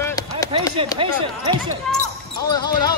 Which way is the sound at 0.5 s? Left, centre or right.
Centre.